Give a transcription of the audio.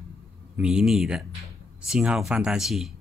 迷你的信号放大器。